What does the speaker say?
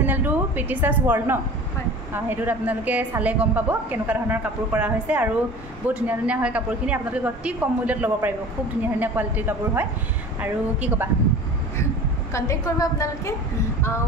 চেনেলটো প্ৰীতিচাছ ৱৰ্ল্ড ন? হয়। সেইটোত আপোনালোকে চালে গম পাব কেনেকুৱা ধৰণৰ কাপোৰ কৰা হৈছে আৰু বহুত ধুনীয়া ধুনীয়া হয় কাপোৰখিনি। আপোনালোকে অতি কম মূল্যত ল'ব পাৰিব। খুব ধুনীয়া ধুনীয়া কোৱালিটিৰ কাপোৰ হয়। আৰু কি ক'বা? কণ্টেক্ট কৰিব আপোনালোকে।